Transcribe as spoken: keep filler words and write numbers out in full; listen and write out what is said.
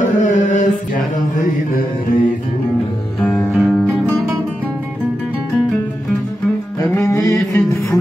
جعل ذي. أميني في.